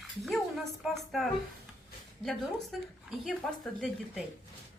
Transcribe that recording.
Є у нас паста для дорослих і є паста для дітей.